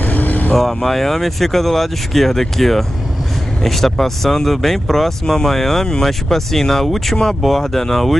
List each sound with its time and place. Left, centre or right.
0.0 s vehicle: left
0.8 s speech: centre